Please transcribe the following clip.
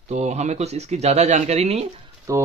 तो हमें कुछ इसकी ज़्यादा जानकारी नहीं है। तो।